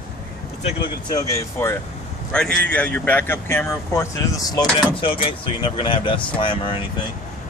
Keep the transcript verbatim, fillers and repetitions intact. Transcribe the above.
Let's take a look at the tailgate for you. Right here you have your backup camera, of course. It is a slow down tailgate, so you're never gonna have that slam or anything.